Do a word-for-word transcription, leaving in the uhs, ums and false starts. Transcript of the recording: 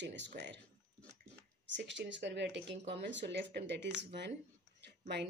Square. sixteen square we are taking common, so left term that is one minus.